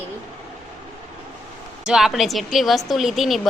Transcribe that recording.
જો આપણે જેટલી વસ્તુ લીધી ને.